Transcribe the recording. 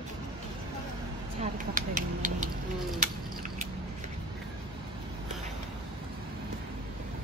자리 빡세겠네.